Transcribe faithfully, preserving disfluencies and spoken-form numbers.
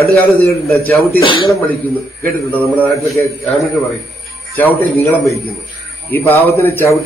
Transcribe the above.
പണ്ടുകാലത്ത് കേട്ടിട്ടുണ്ട്, ചവിട്ടി നീളം വലിക്കുന്നു. കേട്ടിട്ടുണ്ടോ? നമ്മുടെ നാട്ടിലൊക്കെ ഗ്രാമീണർ പറയും, ചവിട്ടി നീളം വലിക്കുന്നു. ഈ പാവത്തിന് ചവിട്ടി.